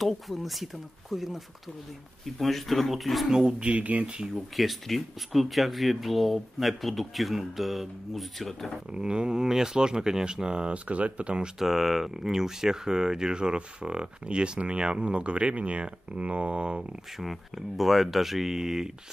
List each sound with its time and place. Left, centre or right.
0.0 s speech: centre
3.3 s speech: right
3.7 s speech: right
4.6 s speech: centre
8.9 s speech: right
10.7 s speech: right
11.6 s speech: centre; by 16.8 s right
17.2 s speech: centre